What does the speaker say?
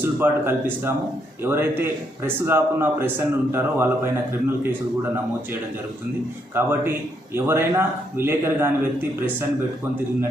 వెసులుబాటు కల్పిస్తాము. ఎవరైతే ప్రెస్ కాకుండా ప్రెస్ అని ఉంటారో వాళ్ళపైన క్రిమినల్ కేసులు కూడా నమోదు చేయడం జరుగుతుంది. కాబట్టి ఎవరైనా విలేకరి కాని వ్యక్తి ప్రెస్ అని పెట్టుకొని తిరిగిన.